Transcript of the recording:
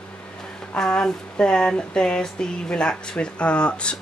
And then there's the Relax with Art.